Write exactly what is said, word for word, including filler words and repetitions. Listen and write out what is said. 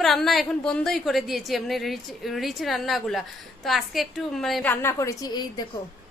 রান্না এখন বন্ধই করে দিয়েছি, এমনি রিচ রিচ রান্নাগুলা। তো আজকে একটু মানে রান্না করেছি, এই দেখো।